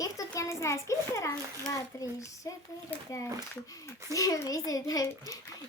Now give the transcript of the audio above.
Їх тут я не знаю скільки: раз, два, три, чотири, п'ять, шість, сім, вісім, дев'ять.